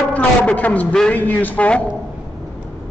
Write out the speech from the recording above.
Quickdraw becomes very useful.